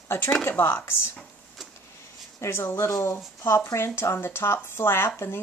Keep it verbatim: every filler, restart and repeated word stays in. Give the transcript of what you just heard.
A trinket box. There's a little paw print on the top flap, and these